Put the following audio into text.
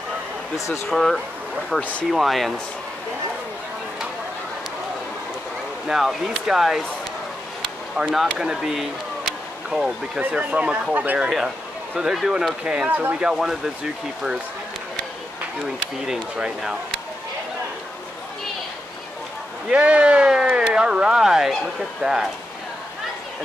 This is her sea lions. Now, these guys are not going to be cold because they're from a cold area. So they're doing okay. And so we got one of the zookeepers doing feedings right now. Yay! All right, look at that.